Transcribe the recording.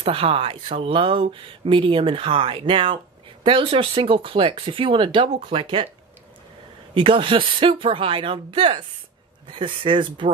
The high. So low, medium, and high. Now, those are single clicks. If you want to double click it, you go to the super high. Now this is bright.